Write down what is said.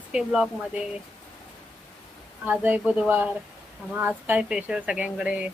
के ब्लॉगमध्ये आज आहे बुधवार. मग आज काय स्पेशल सगळ्यांकडे?